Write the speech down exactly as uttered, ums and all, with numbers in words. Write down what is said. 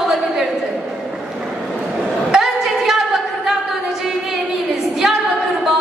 Olabilirdi. Önce Diyarbakır'dan döneceğine eminiz. Diyarbakır.